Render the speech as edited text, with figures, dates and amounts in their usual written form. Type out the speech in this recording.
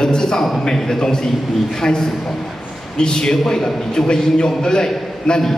制造美的东西，你开始懂了，你学会了，你就会应用，对不对？那你。